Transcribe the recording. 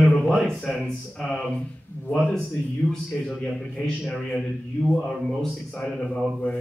In a robotic sense, what is the use case or the application area that you are most excited about where